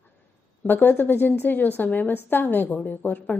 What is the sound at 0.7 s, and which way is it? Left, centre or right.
A woman's voice, left.